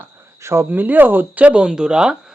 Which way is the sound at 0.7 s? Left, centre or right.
Right.